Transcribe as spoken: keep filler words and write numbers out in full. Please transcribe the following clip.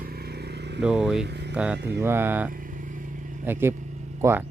โดยก็ถือว่า ได้เก็บกวาด